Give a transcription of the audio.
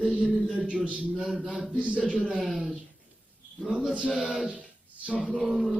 Yenirlər görsünlər və biz də görək. Buranı da çək, saxla onu.